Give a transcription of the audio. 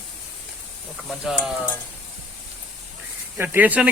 ఒక మంచిగా ఇక టేస్ట్.